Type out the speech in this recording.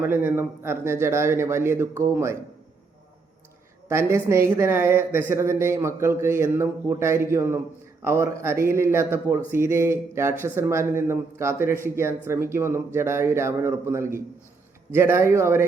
നിന്നും അറിഞ്ഞ ജടായുവിന് വലിയ ദുഃഖവുമായി. തന്റെ സ്നേഹിതനായ ദശരഥന്റെ മക്കൾക്ക് എന്നും കൂട്ടായിരിക്കുമെന്നും അവർ അരികിലില്ലാത്തപ്പോൾ സീതയെ രാക്ഷസന്മാരിൽ നിന്നും കാത്തുരക്ഷിക്കാൻ ശ്രമിക്കുമെന്നും ജടായു രാമന് ഉറപ്പു നൽകി. ജടായു അവരെ